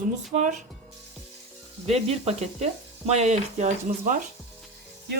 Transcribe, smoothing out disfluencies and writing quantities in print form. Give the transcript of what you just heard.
Tuzumuz var ve bir pakette mayaya ihtiyacımız var.